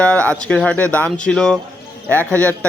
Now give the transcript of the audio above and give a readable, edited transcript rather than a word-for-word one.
আজকের হাটে দাম ছিল 1000 টাকা।